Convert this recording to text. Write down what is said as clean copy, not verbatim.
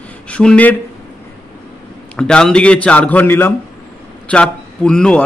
শূন্যের ডান দিকে 4 ঘর নিলাম, 4 পূর্ণ।